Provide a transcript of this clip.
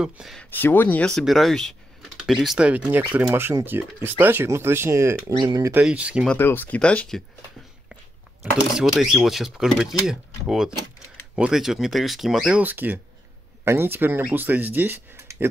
Сегодня я собираюсь переставить некоторые машинки из тачек, ну точнее именно металлические маттеловские тачки. То есть вот эти вот, сейчас покажу какие. Вот эти вот металлические маттеловские, они теперь у меня будут стоять здесь.